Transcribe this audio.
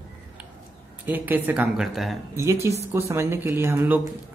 ये कैसे काम करता है, ये चीज़ को समझने के लिए हम लोग